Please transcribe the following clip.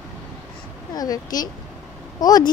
Okay. Oh.